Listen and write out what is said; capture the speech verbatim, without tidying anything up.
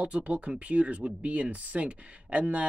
Multiple computers would be in sync, and that.